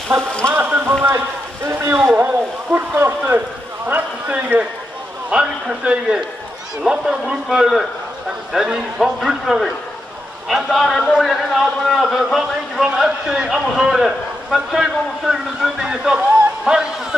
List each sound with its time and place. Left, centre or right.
0.1 s speech: right
1.7 s a man's voice: right; by 16.9 s centre